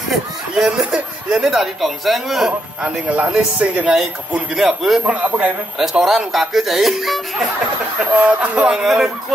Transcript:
Yén ini dari tongseng, weh. Oh. Ané ngelah né sing jengai kebun gini apa? Apa kayaknya? Restoran kake, cai. Aduh,